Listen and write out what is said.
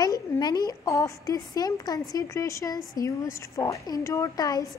While many of the same considerations used for indoor tiles